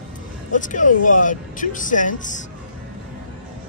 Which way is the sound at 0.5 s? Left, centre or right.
Left.